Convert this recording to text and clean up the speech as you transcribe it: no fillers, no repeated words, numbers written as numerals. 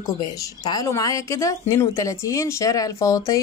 كوباج. تعالوا معايا كده 32 شارع الفواطية.